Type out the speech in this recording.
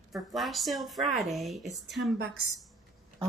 For Flash Sale Friday, it's $10.